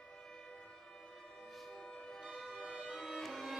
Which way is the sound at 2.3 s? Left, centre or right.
Centre.